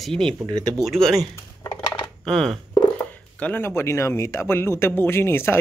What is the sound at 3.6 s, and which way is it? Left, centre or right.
Speech, left.